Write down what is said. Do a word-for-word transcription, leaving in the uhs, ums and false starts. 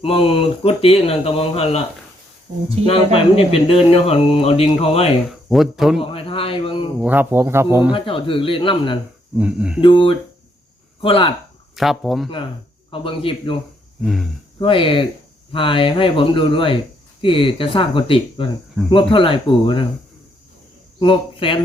มองกุฏินั่นก็มองหันละ ปู่ชี้ นั่งไปมันนี่เป็นเดินเนี่ยหอนเอาดินเขาไว้ โอ้ทน บอกให้ทายเบิ่ง โอ้ครับผมครับผม พระเจ้าถือเลขน้ำนั่น อืมอืม อยู่โคราช ครับผม นะเขาเบิ่งคลิปอยู่ อืม ช่วยถ่ายให้ผมดูด้วย ที่จะสร้างกุฏิงบเท่าไหร่ปู่นะงบแสน